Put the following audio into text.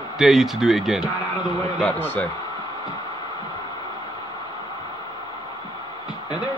Dare you to do it again. I'm about to say.